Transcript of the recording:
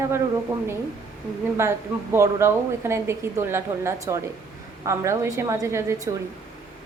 আবার ওরকম নেই, বা বড়রাও এখানে দেখি দোলনা টোলনা চড়ে, আমরাও এসে মাঝে সাঝে চড়ি।